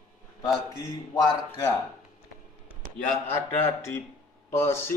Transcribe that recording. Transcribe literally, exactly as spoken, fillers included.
Bagi warga yang ada di pesisir.